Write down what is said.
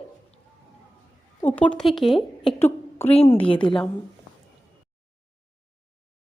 উপর থেকে একটু ক্রিম দিয়ে দিলাম।